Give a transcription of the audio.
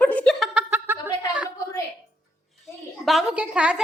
बाबू के खा।